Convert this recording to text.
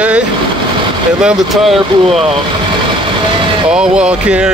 And then the tire blew out. All while carrying.